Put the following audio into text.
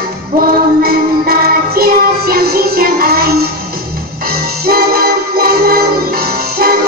我们大家相亲相爱。啦啦啦啦啦。